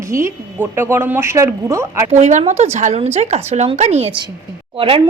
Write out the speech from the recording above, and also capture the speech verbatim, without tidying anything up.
ঘি, গোটা গরম মশলার গুঁড়ো আর পরিমাণ মতো ঝাল অনুযায়ী কাঁচা লঙ্কা নিয়েছি। কড়ার।